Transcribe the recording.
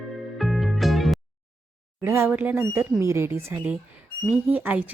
सगळं आवरल्यानंतर मी रेडी झाले. मी ही आईची.